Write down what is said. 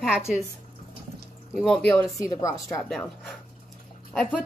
Patches, you won't be able to see the bra strap down. I put